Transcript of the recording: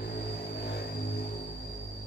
(no speech)